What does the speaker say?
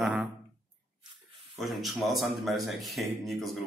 Aha. В общем, çıxmalısan, deməlisən ki, Nichols.